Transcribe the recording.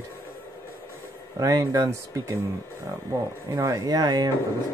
But I ain't done speaking. Well, you know, yeah, I am for this.